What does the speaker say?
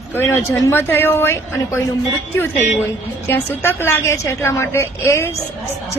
કોઈનો જન્મ થયો હોય અને કોઈનું મૃત્યુ થયું હોય, ત્યાં સૂતક લાગે છે, એટલા માટે એ.